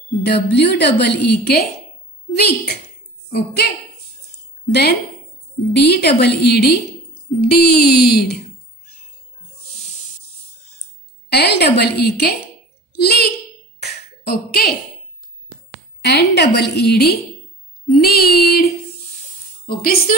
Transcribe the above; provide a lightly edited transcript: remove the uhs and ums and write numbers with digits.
WEEK, week. Okay. Then DEED, deed. LEEK, leek. Okay. NEED, need. Okay.